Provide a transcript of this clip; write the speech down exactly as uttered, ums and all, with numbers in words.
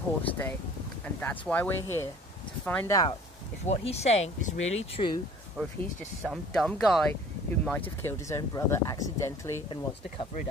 Horse Day, and that's why we're here, to find out if what he's saying is really true or if he's just some dumb guy who might have killed his own brother accidentally and wants to cover it up.